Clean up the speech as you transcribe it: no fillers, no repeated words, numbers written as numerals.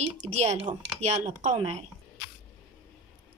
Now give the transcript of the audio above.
ديالهم. يلا بقاو معايا.